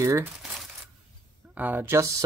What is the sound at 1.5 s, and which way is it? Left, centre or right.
Speech, right.